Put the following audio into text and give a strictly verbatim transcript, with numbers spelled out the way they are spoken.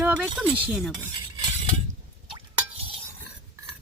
ভালোভাবে একটু মিশিয়ে নেব।